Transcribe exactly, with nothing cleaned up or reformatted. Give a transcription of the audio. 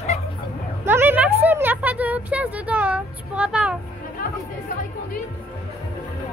Non mais Maxime, il n'y a pas de pièce dedans, hein. Tu pourras pas. Hein.